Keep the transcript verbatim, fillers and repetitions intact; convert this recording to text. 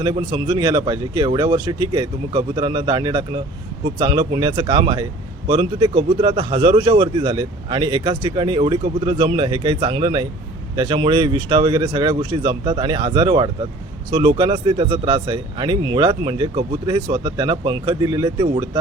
पण समजून घ्यायला पाहिजे की एवढ्या वर्षी ठीक आहे, तुम्ही कबुतरांना दाणे टाकणं खूप चांगलं पुण्याचं काम आहे, परंतु ते कबूतर आता हजारोच्या वरती झालेत आणि एकाच ठिकाणी एवढी कबुतरं जमणं हे काही चांगलं नाही. त्याच्यामुळे विष्ठा वगैरे सगळ्या गोष्टी जमतात आणि आजार वाढतात. सो लोकांनाच ते त्याचा त्रास आहे. आणि मुळात म्हणजे कबुतरं हे स्वतः त्यांना पंख दिलेले, ते उडतात.